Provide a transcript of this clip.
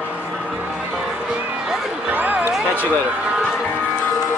Catch you later.